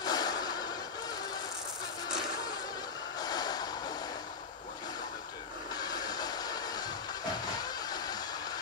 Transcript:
What you gonna do?